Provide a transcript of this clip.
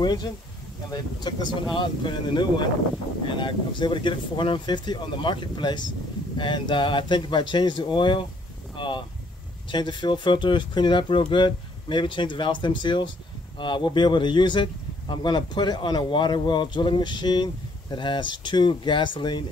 Engine, and they took this one out and put in the new one, and I was able to get it for $450 on the marketplace. And I think if I change the oil, change the fuel filters, clean it up real good, maybe change the valve stem seals, we'll be able to use it. I'm going to put it on a Waterwell drilling machine that has two gasoline